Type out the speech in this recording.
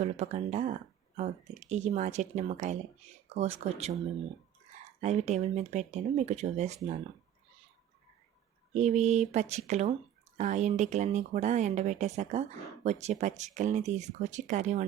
దులపకుండా అవుతాయి. ఇవి మా చెట్టు నిమ్మకాయలే కోసుకొచ్చాము మేము. అవి టేబుల్ మీద పెట్టాను, మీకు చూపిస్తున్నాను. ఇవి పచ్చికలు, ఎండికలన్నీ కూడా ఎండబెట్టేశాక వచ్చే పచ్చికల్ని తీసుకొచ్చి కర్రీ.